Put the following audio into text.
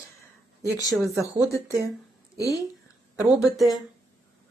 Якщо ви заходите і робите.